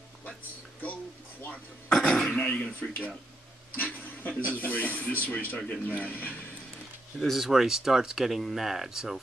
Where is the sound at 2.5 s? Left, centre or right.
Left.